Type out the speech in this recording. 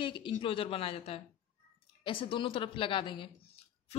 एक इंक्लोजर बनाया जाता है, ऐसे दोनों तरफ लगा देंगे।